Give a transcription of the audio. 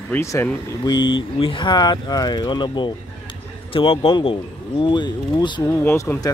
Recent, we had Honorable Tewa Gongo, who once contested.